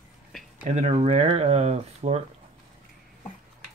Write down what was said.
And then a rare,